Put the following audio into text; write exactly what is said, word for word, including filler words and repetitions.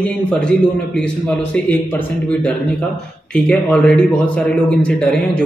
इन फर्जी loan application वालों से एक परसेंट भी डरने का, ठीक है। ऑलरेडी बहुत सारे लोग इनसे डरे हैं जो।